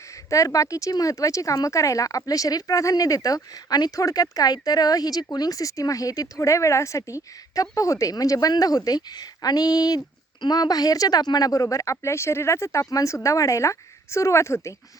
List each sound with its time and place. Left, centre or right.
0.3 s speech: left